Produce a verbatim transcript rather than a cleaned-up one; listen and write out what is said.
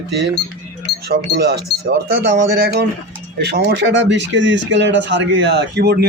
তিন সবগুলো আসতেছে। অর্থাৎ আমাদের এখন এই সমস্যাটা বিশ কেজি স্কেলের একটা সার্কি কিবোর্ড নিয়ে।